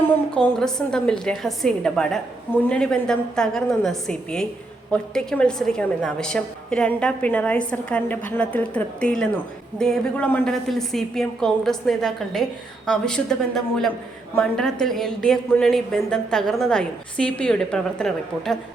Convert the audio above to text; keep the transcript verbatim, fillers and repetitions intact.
എമ്മും കോൺഗ്രസും തമ്മിൽ രഹസ്യ ഇടപാട്. മുന്നണി ബന്ധം തകർന്നെന്ന് C P I. ഒറ്റയ്ക്ക് മത്സരിക്കണമെന്ന ആവശ്യം. രണ്ടാം പിണറായി സർക്കാരിന്റെ ഭരണത്തിൽ തൃപ്തിയില്ലെന്നും ദേവികുളം മണ്ഡലത്തിൽ C P M Congress നേതാക്കളുടെ അവിശുദ്ധ ബന്ധം മൂലം മണ്ഡലത്തിൽ L D F മുന്നണി ബന്ധം തകർന്നതായും സി പി ഐയുടെ പ്രവർത്തന റിപ്പോർട്ട്.